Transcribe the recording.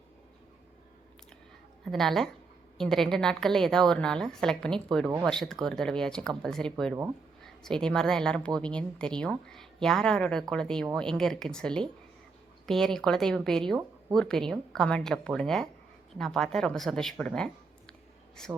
அதனால் இந்த 2 நாட்களில் ஏதாவது ஒரு நாளை செலக்ட் பண்ணி போயிடுவோம். வருஷத்துக்கு ஒரு தடவையாச்சும் கம்பல்சரி போயிடுவோம். ஸோ இதே மாதிரி தான் எல்லோரும் போவீங்கன்னு தெரியும். யார் யாரோட குலதெய்வம் எங்கே இருக்குதுன்னு சொல்லி பேரையும் குலதெய்வம் பேரையும் ஊர் பேரையும் கமெண்ட்டில் போடுங்க. நான் பார்த்தா ரொம்ப சந்தோஷப்படுவேன். ஸோ.